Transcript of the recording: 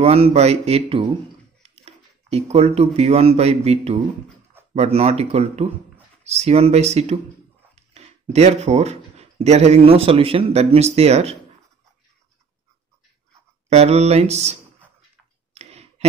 A1 by A2 equal to B1 by B2 but not equal to C1 by C2. Therefore, they are having no solution. That means they are parallel lines.